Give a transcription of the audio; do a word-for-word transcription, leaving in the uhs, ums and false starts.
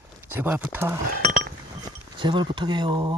제발 부탁. 제발 부탁해요.